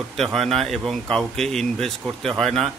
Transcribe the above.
করতে হয় না এবং কাউকে ইনভেস্ট করতে হয় না।